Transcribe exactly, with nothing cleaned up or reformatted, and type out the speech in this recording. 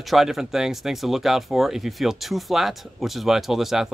Try different things, things to look out for. If you feel too flat, which is what I told this athlete.